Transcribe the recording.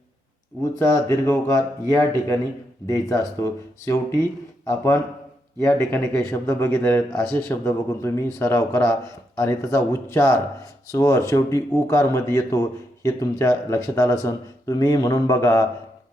उचा दीर्घ उकार या ठिकाणी द्यायचा असतो. शेवटी आपण या ठिकाणी काही शब्द बघितलेले आहेत, असे शब्द बघून तुम्ही सराव करा आणि त्याचा उच्चार स्वर शेवटी उकारमध्ये येतो हे तुमच्या लक्षात आलं असेल. तुम्ही म्हणून बघा.